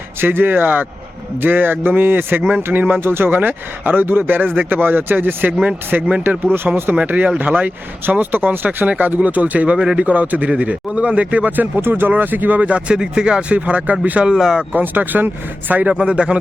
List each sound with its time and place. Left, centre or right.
0.2 s speech: right
3.0 s speech: right
3.2 s a man's voice: right
9.7 s speech: centre
10.0 s a man's voice: right
13.5 s a man's voice: right
14.3 s speech: centre
14.7 s speech: right
15.9 s a man's voice: right